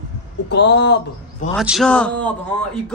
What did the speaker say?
उकाब। बादशाह। उकाब, हाँ।